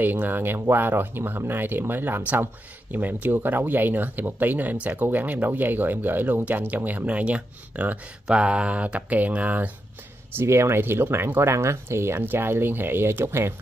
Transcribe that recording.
Tiền ngày hôm qua rồi, nhưng mà hôm nay thì em mới làm xong, nhưng mà em chưa có đấu dây nữa, thì một tí nữa em sẽ cố gắng em đấu dây rồi em gửi luôn cho anh trong ngày hôm nay nha. Và cặp kèn JBL này thì lúc nãy em có đăng á, thì anh trai liên hệ chốt hàng.